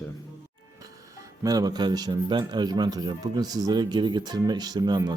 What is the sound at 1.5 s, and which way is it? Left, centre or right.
A man's voice, centre.